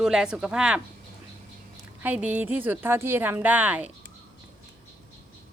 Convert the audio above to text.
ดูแลสุขภาพ ให้ดีที่สุดเท่าที่จะทำได้